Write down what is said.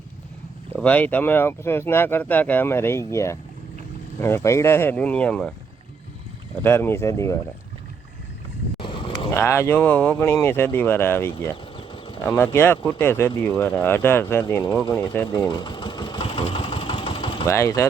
તો ભાઈ, તમે અફસોસ ના કરતા કે અમે રહી ગયા. હવે પડ્યા છે દુનિયામાં 18મી સદી વાળા. આ જોવો, 19મી સદી વાળા આવી ગયા. આમાં ક્યાં ખૂટે સદી વાળા? 18 સદી ને 19 સદી ને ભાઈ.